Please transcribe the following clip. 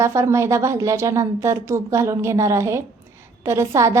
थोडाफार मैदा भाजल्याच्या नंतर तूप घालून घेणार आहे. तर साधा.